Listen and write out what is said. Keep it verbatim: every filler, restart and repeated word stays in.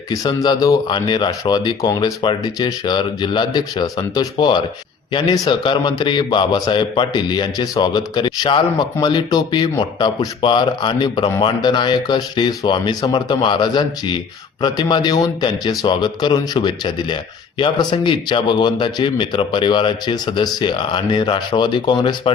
किसन जाधव आणि राष्ट्रवादी काँग्रेस पार्टीचे शहर जिल्हाध्यक्ष संतोष पवार यांनी सहकार मंत्री बाबासाहेब पाटील यांचे स्वागत करीत शाल, मखमली टोपी, मोठा पुष्पहार आणि ब्रह्मांड नायक श्री स्वामी समर्थ महाराजांची प्रतिमा देऊन त्यांचे स्वागत करून शुभेच्छा दिल्या. या प्रसंगी इच्छा भगवंताचे मित्रपरिवाराचे सदस्य आणि राष्ट्रवादी काँग्रेस पार्टी.